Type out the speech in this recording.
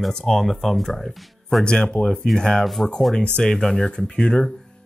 That's on the thumb drive. For example, if you have recordings saved on your computer,